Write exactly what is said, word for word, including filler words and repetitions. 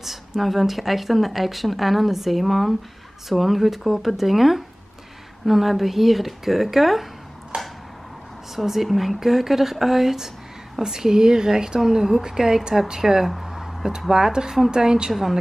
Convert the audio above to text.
Dan vind je echt in de Action en in de Zeeman zo'n goedkope dingen. En dan hebben we hier de keuken. Zo ziet mijn keuken eruit. Als je hier recht om de hoek kijkt, heb je het waterfonteintje van de